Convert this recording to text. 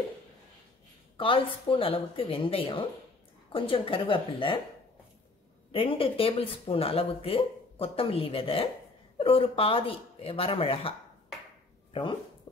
1/4 spoon அளவுக்கு வெந்தயம், கொஞ்சம் கருவேப்பிலை, 2 டேபிள் ஸ்பூன் அளவுக்கு கொத்தமல்லி விதை, ஒரு பாதி வரமிளகா, அப்புறம்.